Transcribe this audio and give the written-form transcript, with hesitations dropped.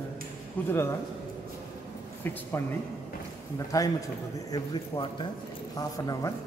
குதிரை தான் ஃபிக்ஸ் பண்ணி இந்த டைமை சொல்கிறது. Every quarter half an hour.